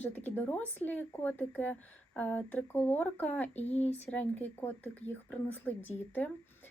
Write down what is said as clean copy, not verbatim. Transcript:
Вже такі дорослі котики, триколорка і сіренький котик, їх принесли діти.